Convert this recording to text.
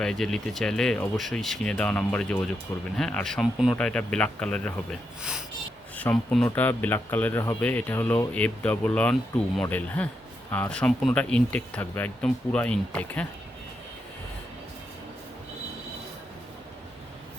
প্রাইজে নিতে চাইলে অবশ্যই স্ক্রিনে দেওয়া নাম্বারে যোগাযোগ করবেন। হ্যাঁ, আর সম্পূর্ণটা এটা ব্ল্যাক কালারের হবে, সম্পূর্ণটা ব্ল্যাক কালারের হবে। এটা হলো F112 model. হ্যাঁ, আর সম্পূর্ণটা ইনটেক থাকবে, একদম পুরা ইনটেক। হ্যাঁ।